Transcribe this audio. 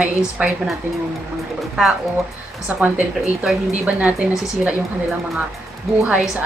Mai-inspired ba natin yung mga ibang tao as a content creator? Hindi ba natin nasisira yung kanilang mga buhay sa